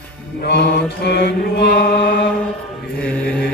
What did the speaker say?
Notre gloire.